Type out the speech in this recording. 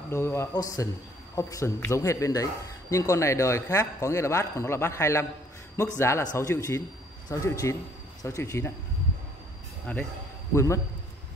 Đôi Option giống hệt bên đấy, nhưng con này đời khác, có nghĩa là bát của nó là bát 25, mức giá là 6 triệu 9, 6 triệu 9, 6 triệu 9 ạ. À đấy, quên mất.